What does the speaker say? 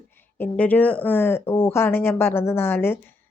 എന്റെ ഒരു ഊഹമാണ് ഞാൻ പറഞ്ഞത്. 4.